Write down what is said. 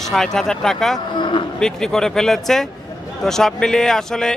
60,000 টাকা বিক্রি করে ফেলেছে। তো সব মিলিয়ে আসলে।